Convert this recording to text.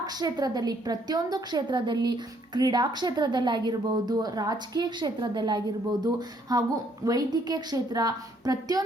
ಕ್ಷೇತ್ರದಲ್ಲಿ, ಪ್ರತಿಯೊಂದು ಕ್ಷೇತ್ರದಲ್ಲಿ, ಕ್ರೀಡಾ ಕ್ಷೇತ್ರದಲ್ಲಾಗಿರ್ಬೋದು, ರಾಜಕೀಯ ಕ್ಷೇತ್ರದಲ್ಲಾಗಿರ್ಬೋದು ಹಾಗೂ ವೈದ್ಯಕೀಯ ಕ್ಷೇತ್ರ, ಪ್ರತಿಯೊಂದು.